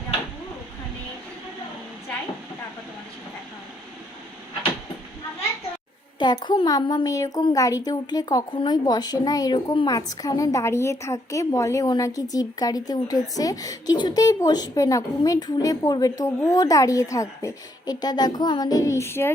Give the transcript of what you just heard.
ওখানে যাই, তারপর তোমাদের সাথে দেখা হবে। দেখো মাম্মাম এরকম গাড়িতে উঠলে কখনোই বসে না, এরকম মাঝখানে দাঁড়িয়ে থাকে। বলে ও নাকি জিপ গাড়িতে উঠেছে, কিছুতেই বসবে না, ঘুমে ঢুলে পড়বে, তবুও দাঁড়িয়ে থাকবে। এটা দেখো আমাদের রিষড়ার।